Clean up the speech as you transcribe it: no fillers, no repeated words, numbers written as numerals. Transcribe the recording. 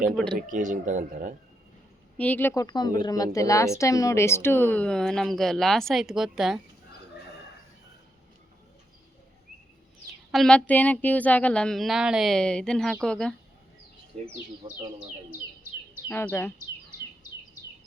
8 ರೂಪಾಯಿ ಕೆಜಿ ಹಿಂಗೆ ತಗೊಂತಾರೆ. ಈಗಲೇ ಕೊಟ್ಕೊಂಬಿಡ್ರಿ ಮತ್ತೆ. ಲಾಸ್ಟ್ ಟೈಮ್ ನೋಡಿ ಎಷ್ಟು ನಮ್ಗೆ ಲಾಸ್ ಆಯ್ತು ಗೊತ್ತಾ? ಅಲ್ಲಿ ಮತ್ತೆ ಏನಕ್ಕೆ ಯೂಸ್ ಆಗಲ್ಲ ನಾಳೆ ಇದನ್ನು ಹಾಕುವಾಗ. ಹೌದಾ?